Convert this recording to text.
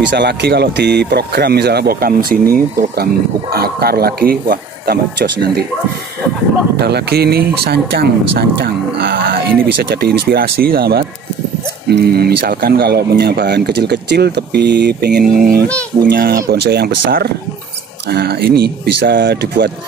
Bisa lagi kalau di program, misalnya program sini, program akar lagi, wah tambah jos nanti. Ada lagi ini sancang. Nah, ini bisa jadi inspirasi sahabat. Misalkan kalau punya bahan kecil-kecil tapi pengen punya bonsai yang besar, nah ini bisa dibuat.